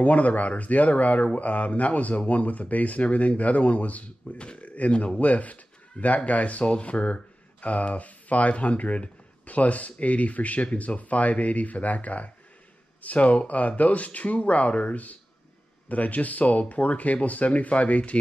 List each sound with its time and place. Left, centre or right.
0.0 s speech: left